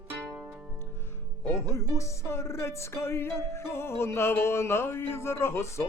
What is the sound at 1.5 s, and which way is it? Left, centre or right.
Speech, left.